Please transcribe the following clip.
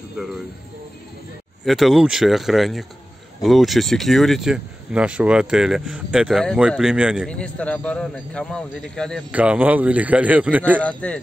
Здоровья. Это лучший охранник, лучший security нашего отеля. Это мой племянник. Министр обороны Камал Великолепный. Камал Великолепный. Отель.